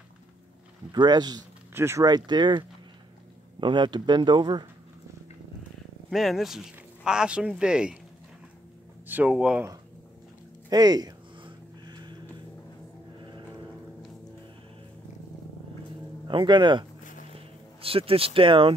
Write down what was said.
Grass is just right there. Don't have to bend over. Man, this is awesome day. So, hey, I'm gonna sit this down.